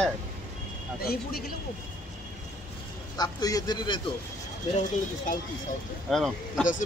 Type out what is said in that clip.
दही पूरी खिलाऊं? तब तो ये इधर ही रहते हो। मेरा होटल है साउथ ही, साउथ। इधर से।